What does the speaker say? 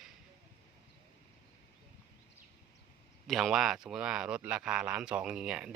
อย่างว่าสมมติว่ารถราคา1.2 ล้านอย่างเงี้ย